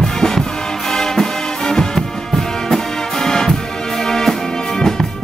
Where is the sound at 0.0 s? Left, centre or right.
Centre.